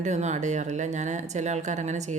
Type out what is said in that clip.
ഒന്നും ആഡ് ചെയ്യാറില്ല. ഞാൻ ചില ആൾക്കാരങ്ങനെ.